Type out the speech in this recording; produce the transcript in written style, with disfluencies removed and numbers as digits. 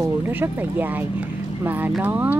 Nó rất là dài mà nó.